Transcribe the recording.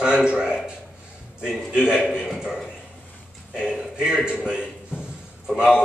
Contract, then you do have to be an attorney. And it appeared to me from all